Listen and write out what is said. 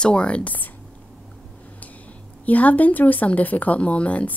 Swords. You have been through some difficult moments.